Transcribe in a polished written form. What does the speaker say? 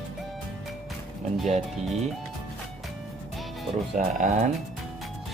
Menjadi perusahaan.